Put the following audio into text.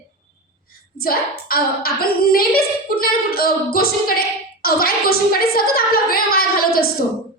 जर आपण नेहमीच कुठल्या ना गोष्टींकडे, वाईट गोष्टींकडे सतत आपला वेळ वाया घालवत असतो.